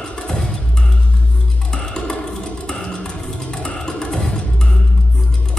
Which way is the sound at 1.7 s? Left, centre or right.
Centre.